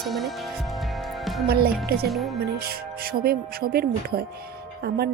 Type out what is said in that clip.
মানে আমার লাইফটা যেন মানে সবের মুঠোয় আমার।